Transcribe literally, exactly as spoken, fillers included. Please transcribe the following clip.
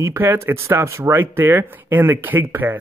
Knee pads, it stops right there, and the kick pads.